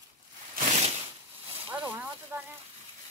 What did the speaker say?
अरे होय होतं दाण्या.